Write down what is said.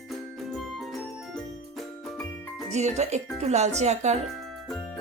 জিরেটা একটু লালচে আকার।